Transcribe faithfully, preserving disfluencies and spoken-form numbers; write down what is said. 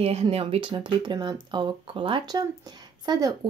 Je neobična priprema ovog kolača. Sada u